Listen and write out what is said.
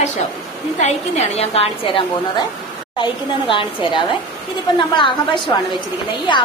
വശം ഇനി തയ്ക്കുന്നതാണ് ഞാൻ കാണിച്ചു തരാൻ പോകുന്നത്. തയ്ക്കുന്നതെന്ന് കാണിച്ചു തരാവേ. ഇതിപ്പം നമ്മൾ അകവശമാണ് വെച്ചിരിക്കുന്നത്. ഈ